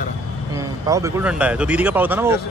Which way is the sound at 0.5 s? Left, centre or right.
Centre.